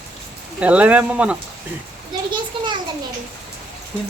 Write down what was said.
వెళ్ళమేమో మనం. గడిగేసుకుని వెళ్దాం డాడీ.